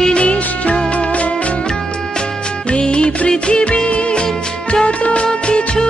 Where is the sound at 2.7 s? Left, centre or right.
Left.